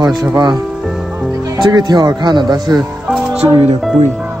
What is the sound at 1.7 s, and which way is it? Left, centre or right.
Speech, right.